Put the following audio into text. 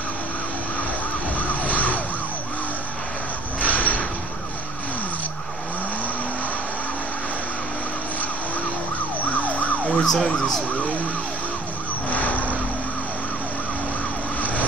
I will try this way.